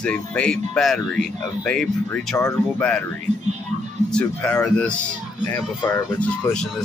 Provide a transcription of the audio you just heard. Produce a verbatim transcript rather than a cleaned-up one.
A vape battery, a vape rechargeable battery to power this amplifier, which is pushing this.